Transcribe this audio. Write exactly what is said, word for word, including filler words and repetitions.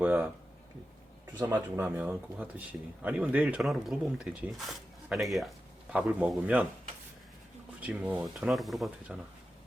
뭐야, 주사 맞고 나면 그거 하듯이. 아니면 내일 전화로 물어보면 되지. 만약에 밥을 먹으면 굳이 뭐 전화로 물어봐도 되잖아.